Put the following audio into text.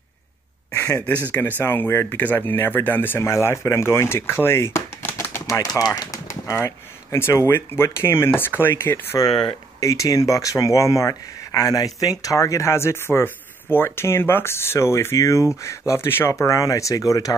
This is going to sound weird because I've never done this in my life, but I'm going to clay my car. All right. And so with what came in this clay kit for 18 bucks from Walmart, and I think Target has it for 14 bucks. So if you love to shop around, I'd say go to Target.